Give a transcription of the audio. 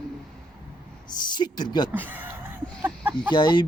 Siktir göt. Hikayeyi.